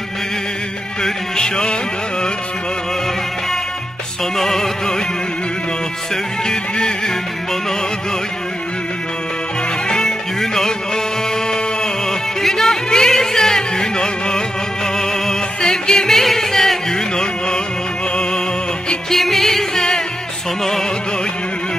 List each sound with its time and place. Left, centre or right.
1.0 s music: centre
4.4 s music: centre
6.4 s music: centre
9.8 s music: centre
11.8 s music: centre
19.1 s music: centre